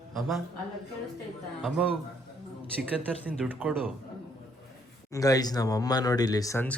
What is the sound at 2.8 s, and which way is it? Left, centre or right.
Speech, centre.